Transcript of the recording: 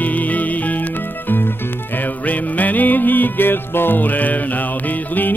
Every minute he gets bolder, now he's leaning.